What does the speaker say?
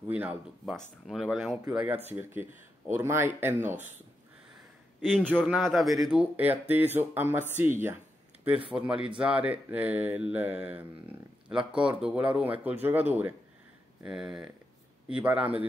Wijnaldum, basta, non ne parliamo più ragazzi perché ormai è nostro. In giornata Veretout è atteso a Marsiglia per formalizzare l'accordo con la Roma e col giocatore. I parametri.